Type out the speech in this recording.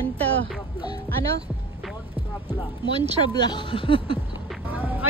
Ito, ano? Mont Tremblant.